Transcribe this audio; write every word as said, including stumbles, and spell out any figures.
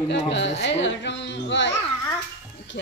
Ấy là trong vậy.